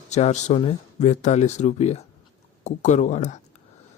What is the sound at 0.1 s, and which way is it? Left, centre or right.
Speech, left.